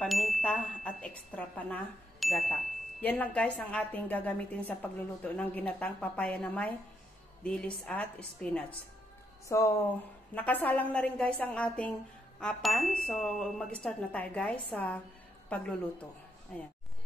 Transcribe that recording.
Paminta at extra pa na gata. Yan lang guys ang ating gagamitin sa pagluluto ng ginataang papaya na may dilis at spinach. So, nakasalang na rin guys ang ating pan. So, mag-start na tayo guys sa pagluluto. Ayan.